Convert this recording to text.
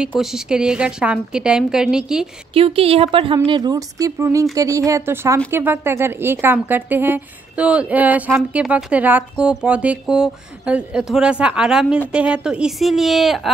कोशिश करिएगा शाम के टाइम करने की, क्योंकि यहाँ पर हमने रूट्स की प्रूनिंग करी है। तो शाम के वक्त अगर ये काम करते हैं तो शाम के वक्त रात को पौधे को थोड़ा सा आराम मिलते हैं। तो इसीलिए